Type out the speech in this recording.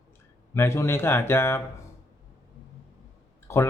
ในช่วงนี้ก็อาจจะ คน